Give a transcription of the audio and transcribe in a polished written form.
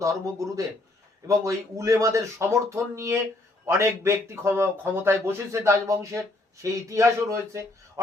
ধর্মগুরুদের এবং ওই উলেমাদের সমর্থন নিয়ে অনেক ব্যক্তি ক্ষমতায় বসেছে দাস বংশের, সেই ইতিহাসও রয়েছে।